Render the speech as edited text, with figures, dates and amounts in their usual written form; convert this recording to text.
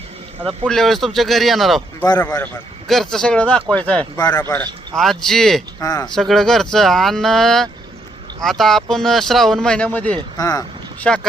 आता पुढल्या वेळेस तुमच्या घरी येणार आहोत. बरं बरं बरं. घरचं सगळं दाखवायचं आहे. बरं बरं. आजी सगळं घरचं. आणि आता आपण श्रावण महिन्यामध्ये शाकाहारी.